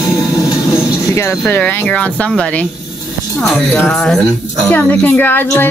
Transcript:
She's got to put her anger on somebody. Oh, God. Come to congratulate.